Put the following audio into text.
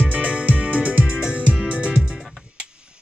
(no speech)